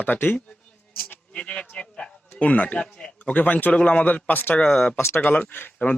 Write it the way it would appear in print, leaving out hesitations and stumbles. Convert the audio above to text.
হাতাটি, উন্নাটি। Okay fine, চলে গেলো আমাদের পাঁচটা কালার। এবং।